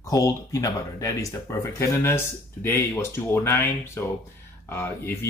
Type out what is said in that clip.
Cold peanut butter. That is the perfect tenderness. Today it was 209. So if